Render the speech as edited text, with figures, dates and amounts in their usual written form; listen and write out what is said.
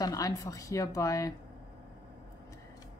Dann einfach hier bei